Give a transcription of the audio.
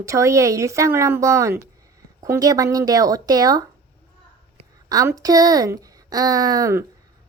저희의 일상을 한번 공개해봤는데요. 어때요? 암튼.